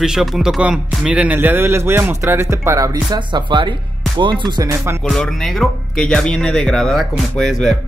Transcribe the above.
Freeshop.com. Miren, el día de hoy les voy a mostrar este parabrisas Safari con su cenefa color negro que ya viene degradada, como puedes ver.